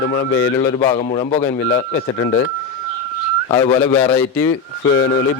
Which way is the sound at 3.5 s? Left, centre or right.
Centre.